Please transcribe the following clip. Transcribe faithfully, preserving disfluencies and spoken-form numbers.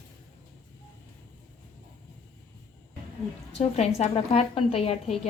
જો ફ્રેન્ડ્સ, આપણા ભાત પણ તૈયાર થઈ ગયા.